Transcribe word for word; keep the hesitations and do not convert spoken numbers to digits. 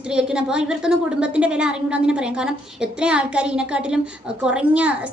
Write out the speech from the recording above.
ചിത്രീകരിക്കുന്നത്. അപ്പോൾ ഇവർക്കൊന്നും കുടുംബത്തിന്റെ വില അറിഞ്ഞൂടാന്ന് തന്നെ പറയാം. കാരണം എത്ര ആൾക്കാർ ഇതിനെക്കാട്ടിലും കുറഞ്ഞ.